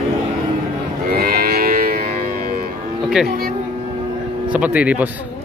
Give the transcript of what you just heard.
Oke. Seperti ini, Bos.